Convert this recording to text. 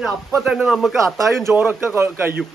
അപ്പൊ തന്നെ നമുക്ക് അത്തായും ചോറൊക്കെ കഴിയും.